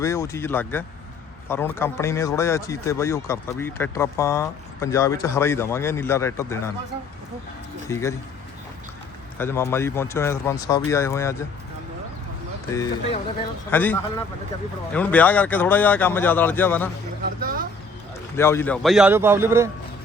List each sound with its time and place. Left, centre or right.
0.0 s speech: centre
7.9 s speech: centre
9.4 s speech: centre
12.7 s speech: centre
17.4 s speech: right
18.3 s speech: centre